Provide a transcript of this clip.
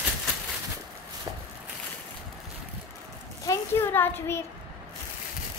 Thank you, Rajveer.